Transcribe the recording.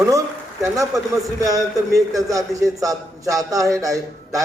म्हणून त्यांना पद्मश्री मिळाल्यानंतर मी एक त्यांचा अतिशय चाहता आहे.